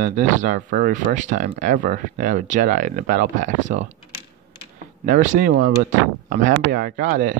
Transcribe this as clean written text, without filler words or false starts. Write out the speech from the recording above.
This is our very first time ever to have a Jedi in the Battlepack, so never seen one, but I'm happy I got it.